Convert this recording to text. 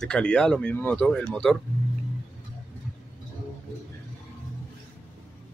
Calidad, lo mismo el motor.